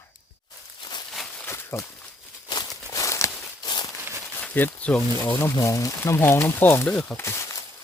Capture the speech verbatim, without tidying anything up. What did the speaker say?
ครับ เฮ็ดช่วงนี้เอาน้ำหองน้ำหองน้ำพองเด้อครับ